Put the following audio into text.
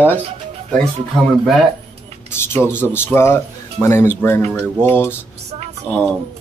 Guys, thanks for coming back to Struggles of a Scribe. My name is Brandon Ray Walls.